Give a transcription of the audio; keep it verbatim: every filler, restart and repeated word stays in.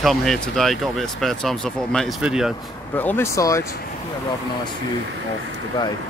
Come here today, got a bit of spare time, so I thought I'd make this video. But on this side, yeah, rather nice view of the bay.